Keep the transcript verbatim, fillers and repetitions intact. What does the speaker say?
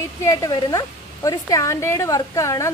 ആയിട്ട് വരുന്ന ഒരു സ്റ്റാൻഡേർഡ് വർക്കാണ്.